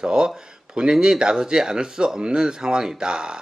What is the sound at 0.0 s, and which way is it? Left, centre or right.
Speech, centre.